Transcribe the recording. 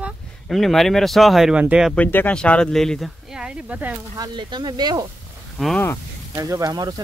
એમની મારી મેરે સ હારવાન તે પછી કાંઈ સાર જ લઈ લીધા. એ આઈડી બધા હાલ લે, તમે બેહો. હા, એમ જો ભાઈ, અમારું છે.